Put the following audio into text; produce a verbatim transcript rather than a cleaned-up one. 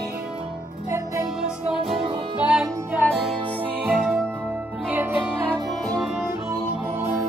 Etten koskaan tullut vänkäriksi. Mietettä kuuluu.